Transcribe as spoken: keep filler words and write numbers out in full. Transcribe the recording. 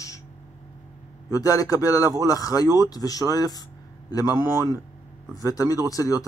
יודע לקבל עליו עול אחריות ושואף לממון ותמיד רוצה להיות.